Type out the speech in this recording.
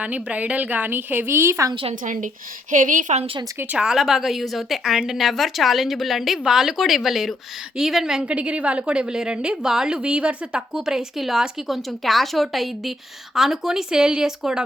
కానీ బ్రైడల్ కానీ heavy functions అండి. హెవీ ఫంక్షన్స్కి చాలా బాగా యూజ్ అవుతాయి. And never challengeable అండి. వాళ్ళు కూడా ఇవ్వలేరు. ఈవెన్ వెంకటగిరి వాళ్ళు కూడా ఇవ్వలేరండి. వాళ్ళు వీవర్స్ తక్కువ ప్రైస్కి లాస్ట్కి కొంచెం క్యాష్ అవుట్ అయ్యిద్ది అనుకొని సేల్ చేసుకోవడం.